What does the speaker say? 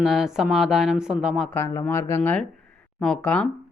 സമാധാനം സ്വന്തമാക്കാനുള്ള മാർഗങ്ങൾ നോക്കാം.